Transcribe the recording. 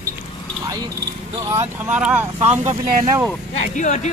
भाई तो आज हमारा शाम का प्लान है वो।